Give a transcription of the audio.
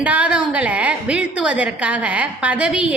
வேண்டாதவங்களை வீழ்த்துவதற்காக பதவி.